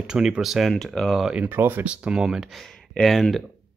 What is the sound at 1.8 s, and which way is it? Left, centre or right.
Speech, centre.